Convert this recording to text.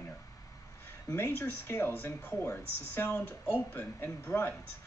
Major scales and chords sound open and bright.